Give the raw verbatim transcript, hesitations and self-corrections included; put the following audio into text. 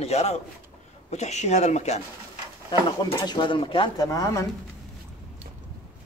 النجارة وتحشي هذا المكان. الآن نقوم بحشو هذا المكان تماما.